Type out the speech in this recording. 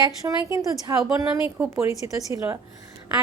একসময় কিন্তু ঝাউবন নামে খুব পরিচিত ছিল। আর